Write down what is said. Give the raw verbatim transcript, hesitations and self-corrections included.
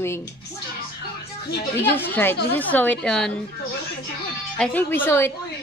We just tried. We just saw it on. I think we saw it.